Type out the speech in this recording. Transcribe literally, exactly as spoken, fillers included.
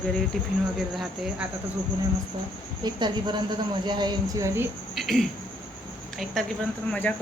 वगैरे टिफिन वगैरे राहते. आता तर झोपून आहे मस्त. एक तारखेपर्यंत तर मजा आहे यांचीवाली. एक तारखेपर्यंत तर मजा.